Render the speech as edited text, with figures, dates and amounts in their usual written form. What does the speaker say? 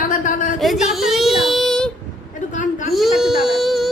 দাদা, এই যে একটু গান গান শেখাচ্ছে দাদা।